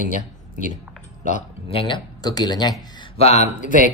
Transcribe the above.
Nhá, nhìn này. Đó, nhanh lắm, cực kỳ là nhanh. Và về.